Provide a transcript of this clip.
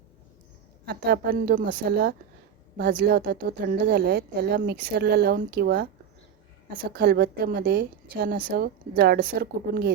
आता आपण जो मसाला भाजला होता तो थंड झाला आहे, त्याला मिक्सरला लावून किंवा असं खलबत्त्यामध्ये छान असं जाडसर कुटून घ्यायचं.